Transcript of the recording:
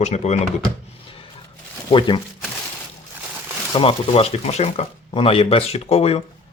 Не повинно бути. Потім сама кутова шліфмашинка, вона є безщітковою.